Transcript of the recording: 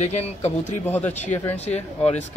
लेकिन कबूतरी बहुत अच्छी है फ्रेंड्स ये। और इसका।